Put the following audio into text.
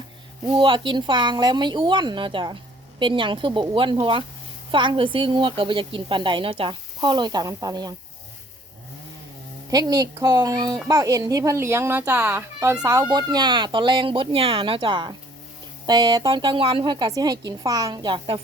วัวกินฟางแล้วไม่อ้วนเนาะจ้ะเป็นอย่างคือบ่อ้วนเพราะว่าฟางคือซื้องัวก็บ่อยากกินปานใดเนาะจ้ะพ่อโรยกากน้ำตาลหรือยัง เทคนิคของเบ้าเอ็นที่เพิ่นเลี้ยงเนาะจ้ะตอนเช้าบดหญ้าตอนแรงบดหญ้าเนาะจ้ะ แต่ตอนกลางวันเพิ่นก็สิให้กินฟางจ้ะแต่